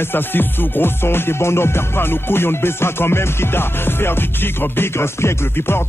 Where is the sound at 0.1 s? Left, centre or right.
Left.